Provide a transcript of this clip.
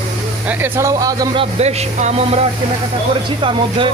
এছাড়াও আজ আমরা বেশ আম আমরা কেনাকাটা করেছি, তার মধ্যে।